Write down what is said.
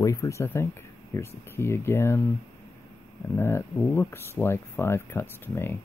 Wafers, I think. Here's the key again. And that looks like 5 cuts to me.